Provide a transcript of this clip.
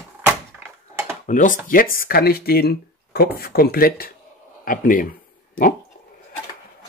Und erst jetzt kann ich den Kopf komplett abnehmen. Ne?